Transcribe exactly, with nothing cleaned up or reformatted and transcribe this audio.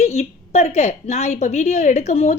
இப்போ இருக்க, நான் இப்போ வீடியோ எடுக்கும் போது.